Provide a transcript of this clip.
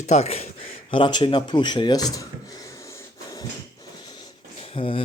Tak raczej na plusie jest.